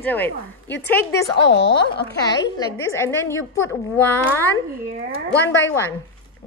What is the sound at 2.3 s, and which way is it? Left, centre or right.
A woman's voice, centre.